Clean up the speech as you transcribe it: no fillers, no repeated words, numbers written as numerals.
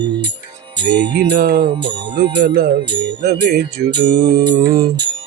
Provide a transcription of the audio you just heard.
వేయి నామాలు గల వేద వేద్యుడు.